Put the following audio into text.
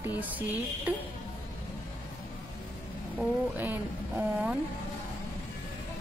T sit, O N on.